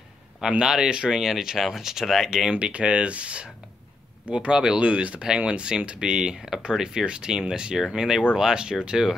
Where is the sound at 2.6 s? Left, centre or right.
Right.